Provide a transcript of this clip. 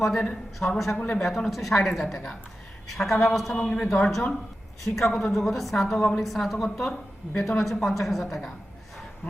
পদের সর্বসাকুল্যে বেতন হচ্ছে 60,000 টাকা। শাখা ব্যবস্থাপক নেবে 10 জন। শিক্ষাগত যোগ্যতা স্নাতক অবলিক স্নাতকোত্তর, বেতন হচ্ছে 50,000 টাকা।